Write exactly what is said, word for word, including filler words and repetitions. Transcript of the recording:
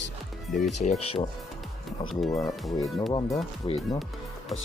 Дивіться, якщо, можливо, видно вам, да? Видно. Ось.